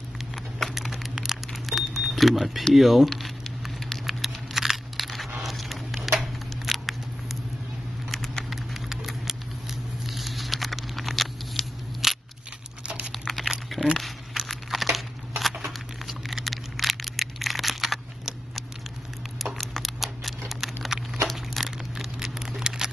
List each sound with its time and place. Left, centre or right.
0.7 s a sound: centre
1.5 s keys jangling: centre
2.7 s speech: centre
3.1 s crumpling: centre
5.4 s a sound: centre
6.1 s scissors: centre
8.1 s patter: centre
8.5 s patter: centre
12.8 s crumpling: right
13.9 s crumpling: centre
15.6 s a sound: centre